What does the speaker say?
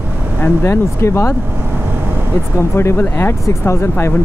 And then उसके बाद it's comfortable at 6500।